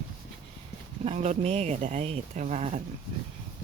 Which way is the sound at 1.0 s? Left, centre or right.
Right.